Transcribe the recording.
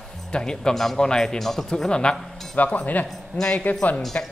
Trải nghiệm cầm nắm con này thì nó thực sự rất là nặng. Và các bạn thấy này, ngay cái phần cạnh.